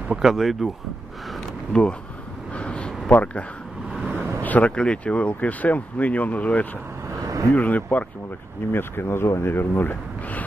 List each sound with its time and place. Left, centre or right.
0.1 s speech: centre
1.7 s speech: centre
2.5 s a sound: centre
4.0 s vehicle: right
4.4 s speech: centre
7.2 s a sound: right
7.5 s speech: centre
8.7 s speech: left